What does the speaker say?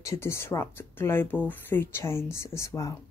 To disrupt global food chains as well.